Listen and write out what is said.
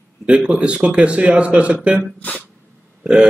देखो इसको कैसे याद कर सकते हैं।